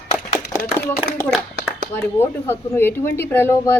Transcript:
ప్రతి ఒక్కరూ కూడా వారి ఓటు హక్కును ఎటువంటి ప్రలోభాలు.